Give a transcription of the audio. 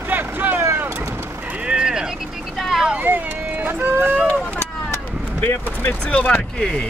11 cilvēki!